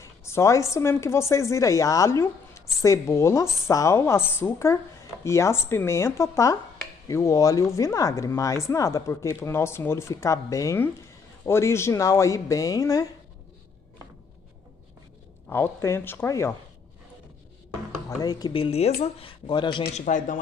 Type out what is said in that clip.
Só isso mesmo que vocês viram aí, alho, cebola, sal, açúcar e as pimentas, tá? E o óleo e o vinagre, mais nada, porque pro nosso molho ficar bem original aí, bem, né? Autêntico aí, ó. Olha aí que beleza. Agora a gente vai dar uma